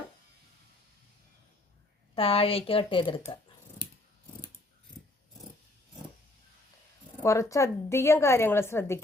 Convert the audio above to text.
താഴേക്ക് കട്ട് ചെയ്തെടുക്കുക. കുറച്ചധികം കാര്യങ്ങൾ ശ്രദ്ധിക്കുക.